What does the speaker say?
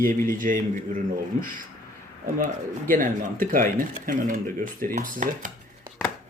Diyebileceğim bir ürün olmuş. Ama genel mantık aynı. Hemen onu da göstereyim size.